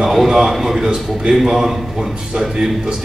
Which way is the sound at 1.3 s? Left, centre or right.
Centre.